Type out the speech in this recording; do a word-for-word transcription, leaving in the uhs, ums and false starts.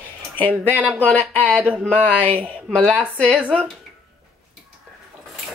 And then I'm gonna add my molasses.